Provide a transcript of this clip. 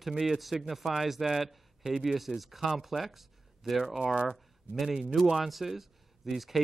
To me, it signifies that habeas is complex. There are many nuances. These cases.